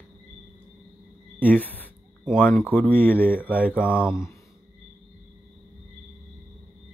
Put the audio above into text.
If one could really like.